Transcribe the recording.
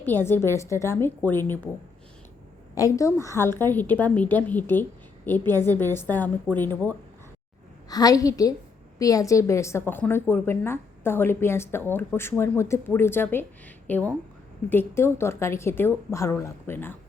পেঁয়াজের বেরেস্তাটা আমি করে নেব। একদম হালকা হিটে বা মিডিয়াম হিটে এই পেঁয়াজের বেরেস্তা আমি করে নেব। হাই হিটে পেঁয়াজের বেরেস্তা কখনোই করবেন না, তাহলে পেঁয়াজটা অল্প সময়ের মধ্যে পুড়ে যাবে এবং দেখতেও তরকারি খেতেও ভালো লাগবে না।